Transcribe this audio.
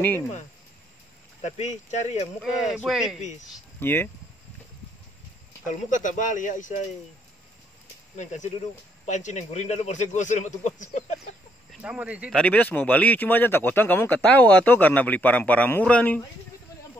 Ini. Tapi cari yang muka su tipis. Iya. Kalo muka tabal, ya Isa e. Maeng kasi dudu pancing deng gurindam dolo baru se goso deng batu goso. Tadi beta su mo bali, cuma jang takotang kamong katawa to karna bali parang-parang murah ni.